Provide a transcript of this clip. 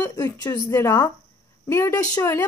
300 lira. Bir de şöyle